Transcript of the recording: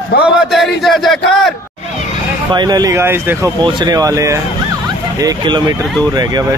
बाबा तेरी जय जयकार। फाइनली गाइस देखो पहुंचने वाले हैं, 1 किलोमीटर दूर रह गया बस।